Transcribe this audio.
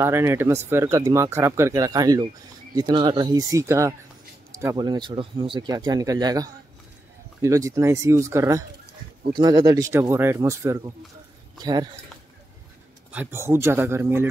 रहे हैं एटमॉस्फेयर का दिमाग ख़राब करके रखा है इन लोग। जितना रहीसी का क्या बोलेंगे, छोड़ो मुंह से क्या क्या निकल जाएगा। इन लोग जितना एसी यूज़ कर रहा है उतना ज़्यादा डिस्टर्ब हो रहा है एटमॉस्फेयर को। खैर भाई बहुत ज़्यादा गर्मी है।